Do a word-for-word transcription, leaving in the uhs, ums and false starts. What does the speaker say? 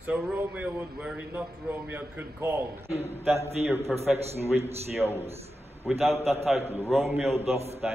So Romeo would, were he not Romeo, could call that dear perfection which he owns. Without that title, Romeo doth.